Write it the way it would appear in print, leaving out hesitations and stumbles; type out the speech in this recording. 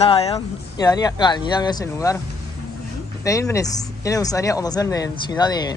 Ya quedaría calidad en ese lugar. Usted, Ilbris, ¿qué le gustaría conocer de Ciudad de